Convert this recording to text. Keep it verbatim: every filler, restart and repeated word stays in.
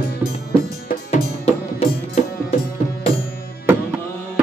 (no speech)